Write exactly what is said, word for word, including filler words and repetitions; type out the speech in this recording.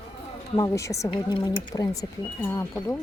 Мало що сьогодні мені, в принципі, подобається.